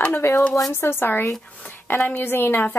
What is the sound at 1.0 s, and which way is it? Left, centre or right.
A woman's voice, left.